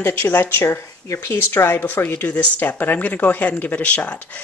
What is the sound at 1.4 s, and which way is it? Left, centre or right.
Speech, left.